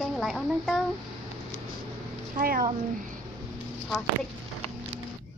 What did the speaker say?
កន្លែងអស់ហ្នឹងទៅហើយអឺ plastic.